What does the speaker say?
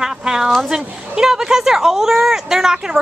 Pounds. And you know, because they're older, they're not going to